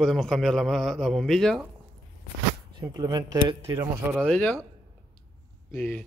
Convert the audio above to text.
Podemos cambiar la bombilla. Simplemente tiramos ahora de ella y